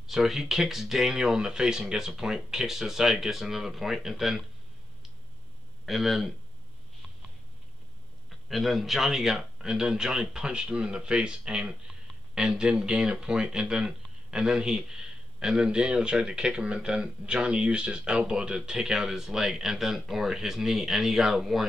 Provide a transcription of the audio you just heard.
So he kicks Daniel in the face and gets a point, kicks to the side, gets another point, and then Johnny punched him in the face and didn't gain a point, and then Daniel tried to kick him, and then Johnny used his elbow to take out his leg, or his knee, and he got a warning.